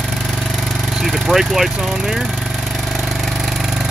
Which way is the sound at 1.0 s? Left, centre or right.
Centre.